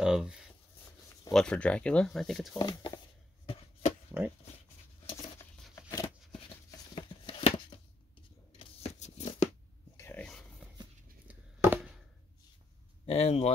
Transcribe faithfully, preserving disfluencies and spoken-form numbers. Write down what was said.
Of Blood for Dracula, I think it's called. Right? Okay. And